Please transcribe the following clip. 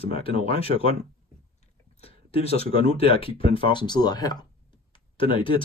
Den er orange og grøn. Det vi så skal gøre nu, det er at kigge på den farve, som sidder her. Den er i det her.